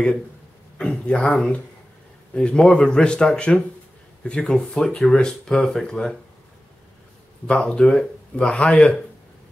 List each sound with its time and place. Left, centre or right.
0.7 s speech: centre
7.4 s a man's voice: centre